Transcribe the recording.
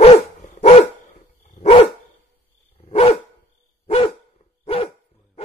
(no speech)